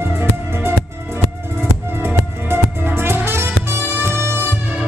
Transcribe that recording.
(no speech)